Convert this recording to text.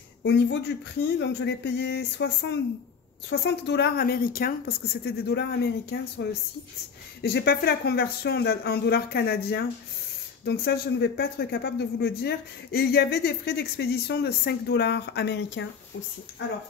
Au niveau du prix, donc je l'ai payé 60 dollars américains, parce que c'était des dollars américains sur le site. Et j'ai pas fait la conversion en dollars canadiens. Donc ça, je ne vais pas être capable de vous le dire. Et il y avait des frais d'expédition de 5 dollars américains aussi. Alors,